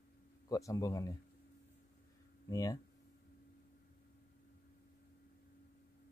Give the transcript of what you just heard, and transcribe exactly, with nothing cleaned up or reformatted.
Kuat sambungannya. Ini ya.